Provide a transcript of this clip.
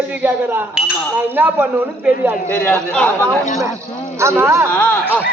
கேக்குறான். நான் என்ன பண்ணுவேன்னு தெரியாது. தெரியாது. அதான் உண்மை. ஆமா. ஆ.